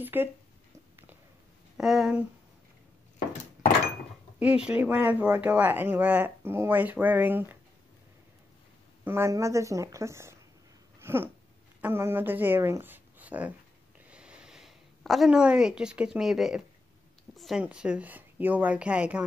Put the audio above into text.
Is good. Usually whenever I go out anywhere, I'm always wearing my mother's necklace and my mother's earrings. So, I don't know, it just gives me a bit of sense of you're okay kind.